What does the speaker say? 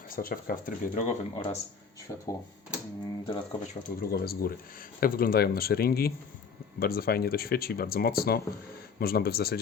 Soczewka w trybie drogowym oraz światło, dodatkowe światło drogowe z góry. Tak wyglądają nasze ringi. Bardzo fajnie to świeci, bardzo mocno. Można by w zasadzie